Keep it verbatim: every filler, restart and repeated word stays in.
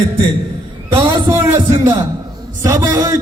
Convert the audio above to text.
Etti. Daha sonrasında sabahın